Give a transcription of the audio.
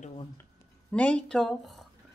Doen. Nee toch?